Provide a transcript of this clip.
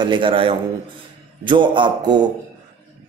लेकर आया हूं जो आपको।